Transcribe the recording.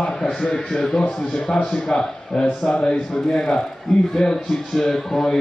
Farkaš već dostiže Kašika, sada ispred njega i Belčić koji